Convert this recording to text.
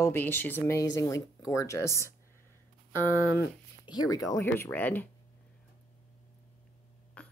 She's amazingly gorgeous. Here we go. Here's red.